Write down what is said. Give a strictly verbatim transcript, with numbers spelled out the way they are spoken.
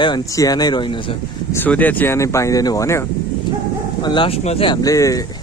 अनि चिया नै रहेनछ, सोध्या चिया नै पाइँदैन भन्यो। अनि लास्टमा चाहिँ हामीले।